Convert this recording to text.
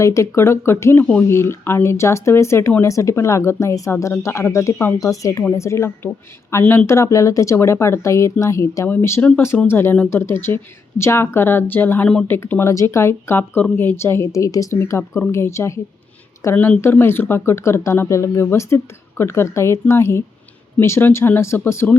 इथे कडक कठीण होईल आणि जास्त वेळ सेट होण्यासाठी पण लागत नाही. साधारणतः अर्धा ते पाऊण तास सेट होण्यासाठी लागतो आणि नंतर आपल्याला त्याच्या वड्या पाडता येत नाही. त्यामुळे मिश्रण पसरून झाल्यानंतर त्याचे ज्या आकारात, ज्या लहान मोठे तुम्हाला जे काय काप करून घ्यायचे आहे ते इथेच तुम्ही काप करून घ्यायचे आहेत, कारण नंतर मैसूर पाक कट करताना आपल्याला व्यवस्थित कट करता येत नाही. मिश्रण छान असं पसरून.